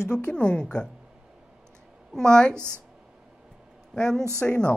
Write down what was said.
Do que nunca. Mas, né, não sei não.